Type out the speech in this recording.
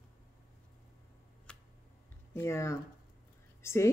Yeah. See?